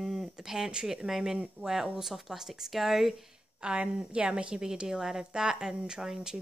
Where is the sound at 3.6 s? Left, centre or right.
Right.